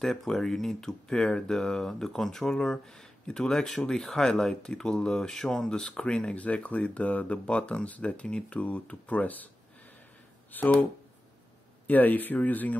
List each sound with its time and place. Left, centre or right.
0.0 s speech: centre; by 10.7 s left
11.9 s speech: left